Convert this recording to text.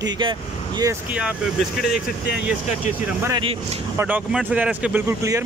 ठीक है। ये इसकी आप बिस्किट देख सकते हैं, ये इसका चेसी नंबर है जी, और डॉक्यूमेंट्स वगैरह इसके बिल्कुल क्लियर।